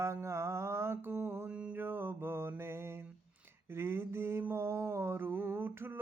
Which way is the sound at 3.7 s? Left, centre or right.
Right.